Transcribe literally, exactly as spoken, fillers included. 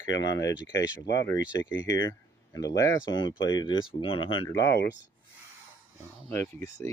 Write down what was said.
Carolina Education Lottery ticket here. And the last one we played this, we won a hundred dollars. I don't know if you can see.